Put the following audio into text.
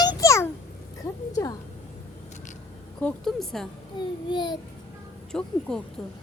Karınca. Korktun mu sen? Evet. Çok mu korktun?